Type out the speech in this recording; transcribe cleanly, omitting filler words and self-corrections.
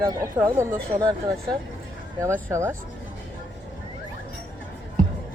Biraz oturalım, ondan sonra arkadaşlar yavaş yavaş.